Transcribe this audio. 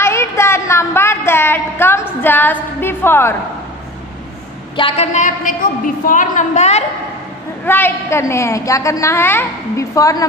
Write the number that comes just before. क्या करना है अपने को? Before number right करने हैं। क्या करना है? बिफोर।